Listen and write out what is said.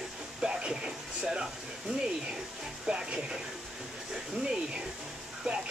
Back kick, set up. Knee, back kick. Knee, back.